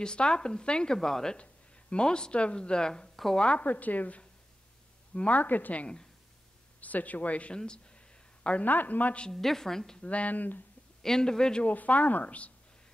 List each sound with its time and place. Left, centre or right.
0.0 s a woman's voice: centre
7.5 s speech: centre
8.5 s a woman's voice: left
9.3 s speech: centre
10.0 s a woman's voice: left
11.0 s speech: centre
11.6 s a woman's voice: left